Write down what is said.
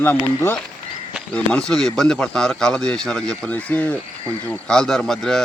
ముందు మనుషులకు ఇబ్బంది పడుతున్నారు, కాలది చేసినారని చెప్పనేసి కొంచెం కాలుదారి మధ్య.